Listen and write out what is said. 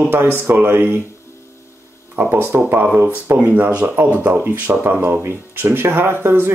Tutaj z kolei apostoł Paweł wspomina, że oddał ich szatanowi. Czym się charakteryzuje